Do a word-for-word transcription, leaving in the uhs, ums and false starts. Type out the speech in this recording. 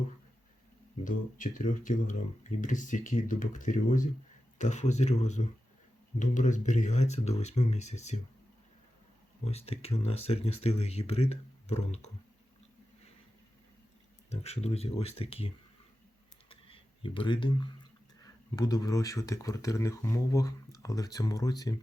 До чотирьох кілограмів. Гібрид стійкий до бактеріозів та фузаріозу. Добре зберігається до восьми місяців. Ось такий у нас середньостиглий гібрид Бронко. Так що, друзі, ось такі гібриди. Буду вирощувати в квартирних умовах, але в цьому році.